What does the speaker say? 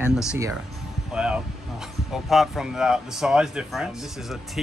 And the Sierra. Wow. Well, apart from the size difference, this is a